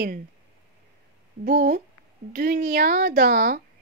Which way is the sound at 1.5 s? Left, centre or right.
Right.